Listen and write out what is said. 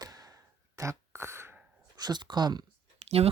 Tak wszystko nie.